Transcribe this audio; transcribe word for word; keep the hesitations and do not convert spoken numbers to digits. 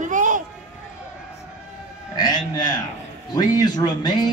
And now, please remain.